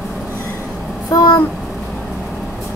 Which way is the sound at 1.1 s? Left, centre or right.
Left.